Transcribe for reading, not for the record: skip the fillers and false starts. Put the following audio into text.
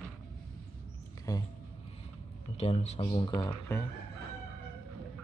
Oke, kemudian sambung ke HP.